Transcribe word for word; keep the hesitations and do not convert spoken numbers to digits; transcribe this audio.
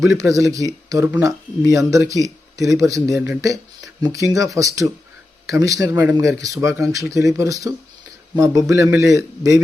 బొబ్బిలి ప్రజలకి తరపున మీ అందరికీ తెలియపరిచింది ఏంటంటే, ముఖ్యంగా first commissioner madam గారికి శుభాకాంక్షలు తెలియపరుస్తూ, మా బొబ్బిలి ఎమ్మెల్యే బేబీ.